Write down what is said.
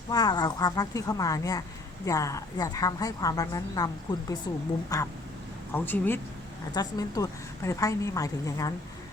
ว่าความรักที่เข้ามาเนี่ยอย่าทำให้ความรักนั้นนำคุณไปสู่มุมอับ ของชีวิต Judgment ตัวในไพ่นี้หมายถึงอย่างนั้น